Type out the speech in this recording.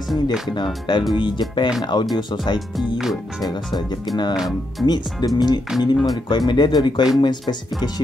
Ni dia kena lalui Japan Audio Society kot. Saya rasa dia kena meets the minimum requirement. Dia ada requirement specification.